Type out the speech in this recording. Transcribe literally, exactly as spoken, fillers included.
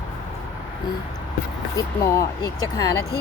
ปิดหม้ออีกจักห้านาที